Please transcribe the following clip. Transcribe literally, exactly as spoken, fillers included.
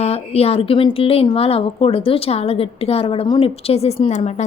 ఈ ఆర్గ్యుమెంట్లో ఇన్వాల్వ్ అవ్వకూడదు. చాలా గట్టిగా అరవడము నొప్పి చేసేసింది అనమాట.